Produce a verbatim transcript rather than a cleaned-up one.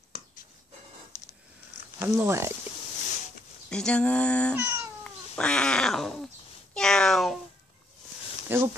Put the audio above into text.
밥 먹어야지. 대장아. 와우. 야옹. 배고파.